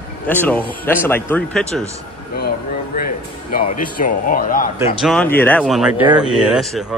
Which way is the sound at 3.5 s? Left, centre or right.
Left.